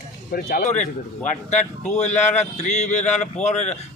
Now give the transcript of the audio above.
ಬರೀ ಚಾಲಕ. ಒಟ್ಟ 2 wheeler, 3 wheeler, 4 wheeler.